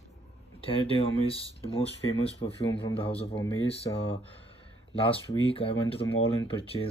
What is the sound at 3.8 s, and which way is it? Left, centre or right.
Speech, centre.